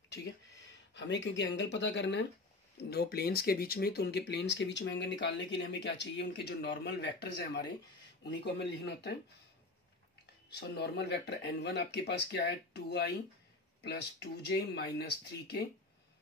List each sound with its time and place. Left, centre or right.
0.1 s speech: left
10.5 s speech: left